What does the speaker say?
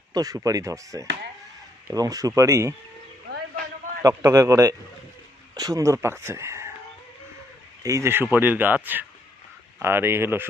তো সুপারি ধরছে এবং সুপারি টকটকে করে সুন্দর পাকছে। এই যে সুপারির গাছ, আর এই হলো।